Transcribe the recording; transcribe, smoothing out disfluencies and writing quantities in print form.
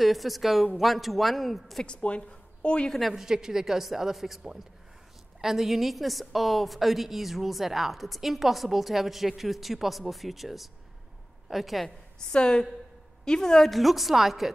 Surface go one to one fixed point, or you can have a trajectory that goes to the other fixed point. And the uniqueness of ODEs rules that out. It's impossible to have a trajectory with two possible futures. Okay, so even though it looks like it,